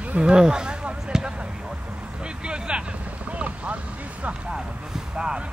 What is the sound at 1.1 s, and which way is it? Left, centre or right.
Basketball bounce, centre.